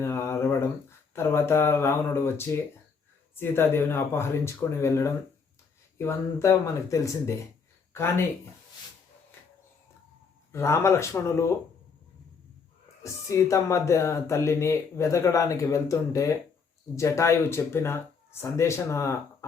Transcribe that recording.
అరవడం, తర్వాత రావణుడు వచ్చి సీతాదేవిని అపహరించుకొని వెళ్ళడం, ఇవంతా మనకు తెలిసిందే. కానీ రామలక్ష్మణులు సీతమ్మ తల్లిని వెతకడానికి వెళ్తుంటే జటాయువు చెప్పిన సందేశం.